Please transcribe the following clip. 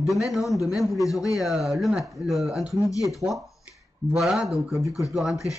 Demain, non, demain vous les aurez entre midi et 3. Voilà, donc vu que je dois rentrer chez